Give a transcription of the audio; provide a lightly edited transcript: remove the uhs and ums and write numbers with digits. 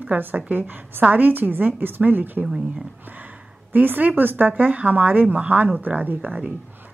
कर सके, सारी चीज़ें इसमें लिखी हुई हैं। तीसरी पुस्तक है हमारे महान उत्तराधिकारी।